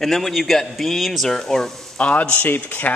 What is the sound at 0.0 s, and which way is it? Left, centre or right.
Speech, centre.